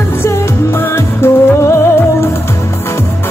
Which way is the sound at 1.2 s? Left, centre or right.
Left.